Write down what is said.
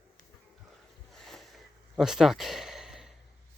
Ось так.